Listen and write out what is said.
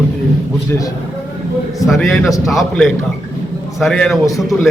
గురి చేసి సరి అయిన స్టాఫ్ లేక, సరి అయిన వసతులు.